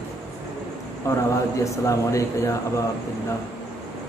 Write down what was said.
और आवाज़ दी, अस्सलाम अलैकुम या अबा अब्दुल्लाह।